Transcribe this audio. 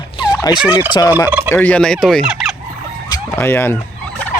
Isolate sa area na ito eh. Ayan.